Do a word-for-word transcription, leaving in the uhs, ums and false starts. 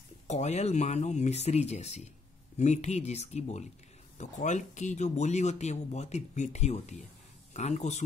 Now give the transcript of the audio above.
कोयल मानो मिश्री जैसी, मीठी जिसकी बोली। तो कोयल की जो बोली होती है वो बहुत ही मीठी होती है, कान को।